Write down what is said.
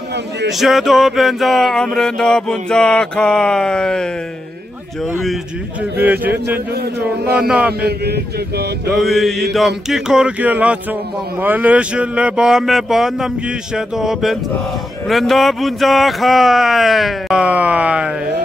Shedo benza amrenda bunza kai. Jawi ji jibe jene junjo lana me Dawi idam ki korge la choma malesh leba me ba nam gi shedo benza amrenda bunza kai.